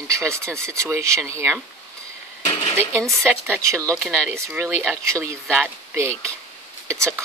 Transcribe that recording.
Interesting situation here. The insect that you're looking at is really actually that big. It's a